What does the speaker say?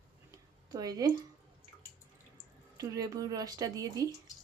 তো এই যে একটু লেবুর রসটা দিয়ে দিই।